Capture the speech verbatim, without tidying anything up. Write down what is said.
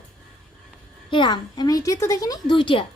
হে রাম, আমি এইটা তো দেখিনি দুইটা।